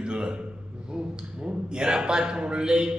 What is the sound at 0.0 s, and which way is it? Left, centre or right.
Speech, centre.